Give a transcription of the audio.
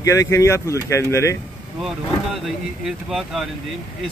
Gerekeni yapıyordur kendileri. Doğru. Onlarla da irtibat halindeyim.